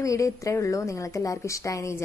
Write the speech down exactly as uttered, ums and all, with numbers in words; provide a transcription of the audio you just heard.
Video ഇത്രയേ ഉള്ളൂ. നിങ്ങൾക്ക് എല്ലാവർക്കും ഇഷ്ടമായെന്ന്.